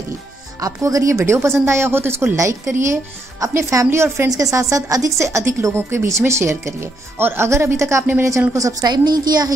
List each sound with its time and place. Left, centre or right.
0.6 s a woman's voice: right
8.8 s a woman's voice: right